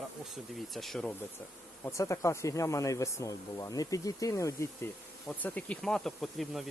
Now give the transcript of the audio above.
Ось дивіться, що робиться. Оце така фігня в мене й весною була. Не підійти, не одійти. Оце таких маток потрібно.